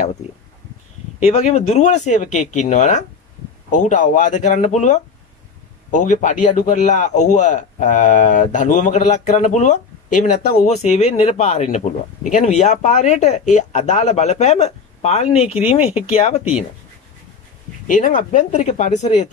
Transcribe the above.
තියෙනවා. ඒ වගේම දුර්වල සේවකයෙක් ඉන්නවා නම් ඔහුට අවවාද කරන්න පුළුවන්. ඔහුගේ පඩි අඩු කරලා ඔහුව දඬුවමකට ලක් කරන්න පුළුවන්. එහෙම නැත්නම් ඔහුව සේවයෙන් නෙරපා හරින්න පුළුවන්. ඒ කියන්නේ ව්‍යාපාරයට ඒ අදාළ බලපෑම පාලනය කිරීමේ හැකියාව තියෙනවා. එහෙනම් අභ්‍යන්තරික පරිසරය.